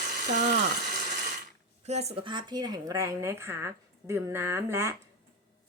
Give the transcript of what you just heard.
ก็ เพื่อสุขภาพที่แข็งแรงนะคะ ดื่มน้ำและ